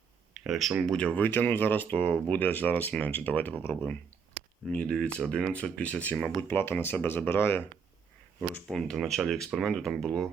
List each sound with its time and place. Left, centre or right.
0.3 s speech: centre
0.9 s speech: centre
1.2 s speech: left
3.6 s speech: left
4.7 s speech: centre
6.1 s speech: centre
6.5 s speech: left
8.7 s speech: centre